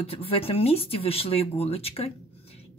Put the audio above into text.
В этом месте вышла иголочка.